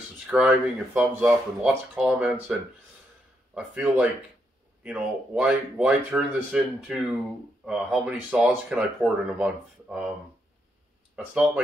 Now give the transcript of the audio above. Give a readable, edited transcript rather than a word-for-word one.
Subscribing and thumbs up and lots of comments, and I feel like, you know, why turn this into how many saws can I port in a month? That's not my